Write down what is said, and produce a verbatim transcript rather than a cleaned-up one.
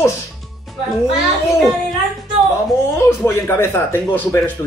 Papá, que te ¡Uh! adelanto. ¡Vamos! Voy en cabeza. Tengo súper estudiado.